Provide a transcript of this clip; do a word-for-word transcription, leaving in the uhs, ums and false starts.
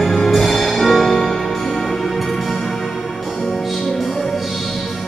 She.